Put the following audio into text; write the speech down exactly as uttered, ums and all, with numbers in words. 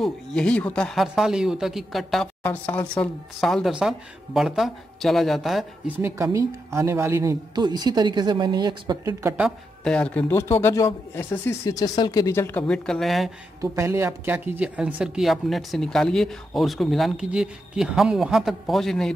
यही होता है, हर साल यही होता है कि कट ऑफ हर साल साल साल दर साल बढ़ता चला जाता है, इसमें कमी आने वाली नहीं। तो इसी तरीके से मैंने ये expected cut off तैयार किया। दोस्तों अगर जो आप S S C C H S L के रिजल्ट का वेट कर रहे हैं तो पहले आप क्या कीजिए, आंसर की आप नेट से निकालिए और उसको मिलान कीजिए कि हम वहां तक पहुंच नहीं।